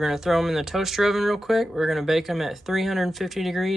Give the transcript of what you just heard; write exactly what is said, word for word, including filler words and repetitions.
We're gonna throw them in the toaster oven real quick. We're gonna bake them at three hundred fifty degrees.